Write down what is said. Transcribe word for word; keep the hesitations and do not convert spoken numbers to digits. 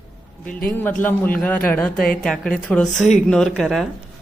बिल्डिंगमधला मुलगा रडत आहे, त्याकडे थोडंसं इग्नोर करा.